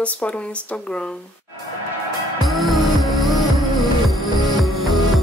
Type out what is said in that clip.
Para o Instagram.